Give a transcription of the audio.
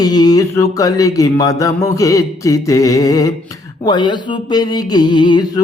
ఈసు కలిగి మదము హెచ్చితే, వయసు పెరిగి ఈసు.